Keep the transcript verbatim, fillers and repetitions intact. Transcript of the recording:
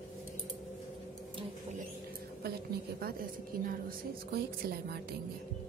एक पलट पलटने के बाद ऐसे किनारों से इसको एक सिलाई मार देंगे।